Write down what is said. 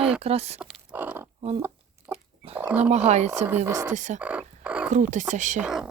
Якраз он намагається вивестися, крутиться ще.